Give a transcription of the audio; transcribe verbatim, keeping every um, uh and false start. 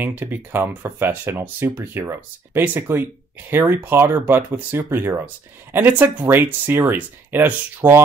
To become professional superheroes. Basically, Harry Potter but with superheroes. And it's a great series. It has strong